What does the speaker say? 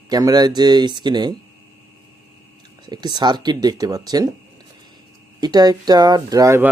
ক্যামেরায় যে স্ক্রিনে একটি সার্কিট দেখতে পাচ্ছেন, এটা একটা ড্রাইভার।